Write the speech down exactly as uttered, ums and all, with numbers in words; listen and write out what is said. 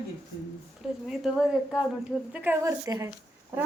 Fridge मी इथं वर एक काढून ठेवलं, ते काय वरती आहे.